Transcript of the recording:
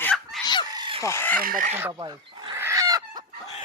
పా, నేను పట్టుకుంటా పాయ్.